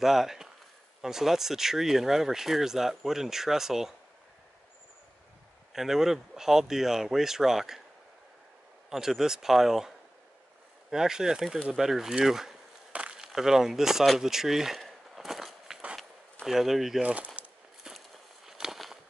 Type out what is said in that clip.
That. So that's the tree, and right over here is that wooden trestle. And they would have hauled the waste rock onto this pile. And actually, I think there's a better view of it on this side of the tree. Yeah, there you go.